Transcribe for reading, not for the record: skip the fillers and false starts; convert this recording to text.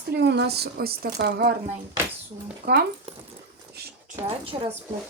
Далі у нас ось така гарненька сумка. Ще через плече.